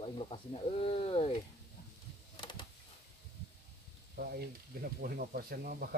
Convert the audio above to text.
Aing lokasinya euy. Aing 65% mah bakal.